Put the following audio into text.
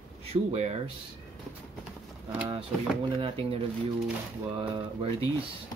Shoewares. So yung una nating ni-review were these.